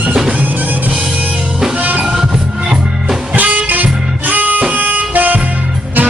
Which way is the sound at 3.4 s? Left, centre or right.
Right.